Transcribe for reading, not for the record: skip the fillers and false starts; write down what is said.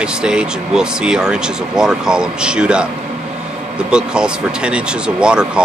Stage, and we'll see our inches of water column shoot up. The book calls for 10 inches of water column.